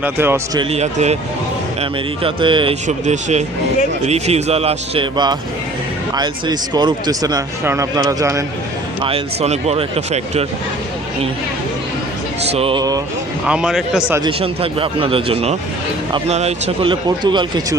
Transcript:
কানাডাতে, অস্ট্রেলিয়াতে, আমেরিকাতে, এইসব দেশে রিফিউজাল আসছে বা আইইএলটিএসের স্কোর উঠতেছে না, কারণ আপনারা জানেন আইএলস অনেক বড় একটা ফ্যাক্টর। সো আমার একটা সাজেশন থাকবে আপনাদের জন্য, আপনারা ইচ্ছা করলে পর্তুগালকে চুজ।